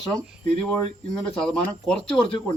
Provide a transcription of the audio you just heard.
വർഷം തിരി പൊഴിയുന്നതിന്റെ ശതമാനം കുറച്ച് കുറച്ച്.